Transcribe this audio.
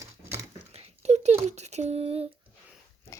Tü tü tü tü.